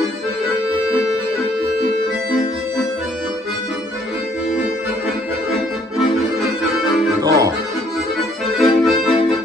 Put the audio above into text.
To.